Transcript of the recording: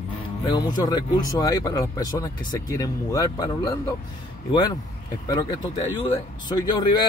Tengo muchos recursos ahí para las personas que se quieren mudar para Orlando. Y bueno, espero que esto te ayude. Soy Joe Rivera.